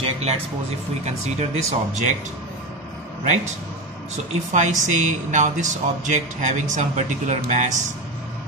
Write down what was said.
Let's suppose if we consider this object, right? So if I say now this object having some particular mass.